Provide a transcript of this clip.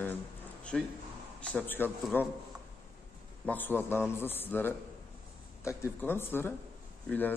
Shu ishlab chiqarib turgan mahsulotlarimizni sizlarga taklif qilamiz, sizlarga uylaringizga.